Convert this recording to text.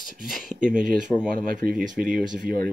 Images from one of my previous videos if you already